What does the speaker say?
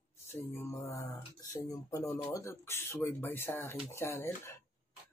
Sa inyong panonood at subaybay sa aking channel.